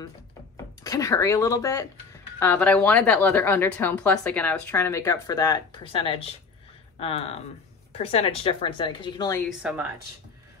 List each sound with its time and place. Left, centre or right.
0.8 s a woman's voice: centre
9.6 s a woman's voice: centre